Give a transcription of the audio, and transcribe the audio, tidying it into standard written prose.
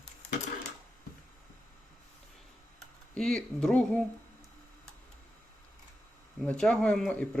І другу натягуємо і